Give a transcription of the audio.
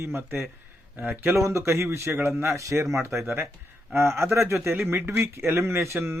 ಮತ್ತು ಕೆಲವೊಂದು ಕಹಿ ವಿಷಯಗಳನ್ನು ಶೇರ್ ಮಾಡ್ತಾ ಇದ್ದಾರೆ. ಅದರ ಜೊತೆಯಲ್ಲಿ mid weak elimination.